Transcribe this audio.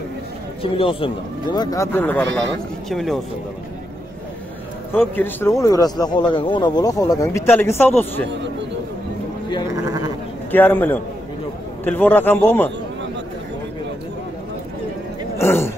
2 million so'mdan. Demak, отдельно barlarimiz 2 million so'mdan. Xo'p, kelishtirib olaverasizlar, xohlaganga ona bola, xohlaganga bittaligini savdosichi. 2,5 million. Telefon raqami bormi?